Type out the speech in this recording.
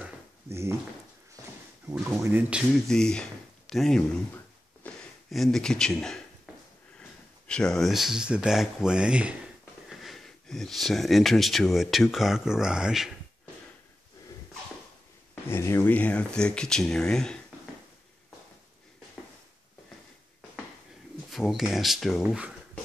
The heat. We're going into the dining room and the kitchen. So this is the back way. It's an entrance to a two-car garage. And here we have the kitchen area. Full gas stove.